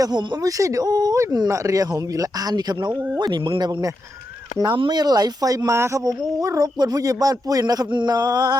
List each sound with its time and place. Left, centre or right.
0.0 s speech: right
4.7 s speech: right